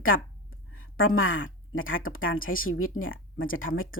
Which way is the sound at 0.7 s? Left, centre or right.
Left.